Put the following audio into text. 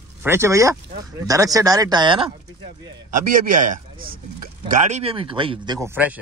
Fresh है भैया, दरक से डायरेक्ट आया ना, अभी अभी आया। गाड़ी भी अभी भाई देखो फ्रेश है।